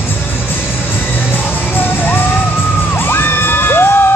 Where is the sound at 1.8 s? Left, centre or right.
Left.